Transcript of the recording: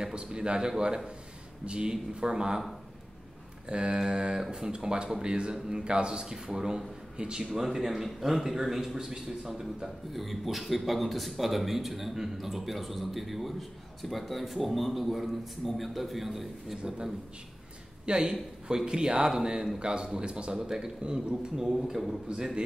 A possibilidade agora de informar o Fundo de Combate à Pobreza em casos que foram retidos anteriormente por substituição tributária. O imposto que foi pago antecipadamente, né, nas operações anteriores, você vai estar informando agora nesse momento da venda aí. Exatamente. E aí foi criado, né, no caso do responsável técnico, um grupo novo, que é o grupo ZD.